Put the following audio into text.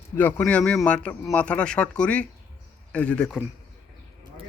যখনই আমি মাথাটা শর্ট করি, এই যে দেখুন।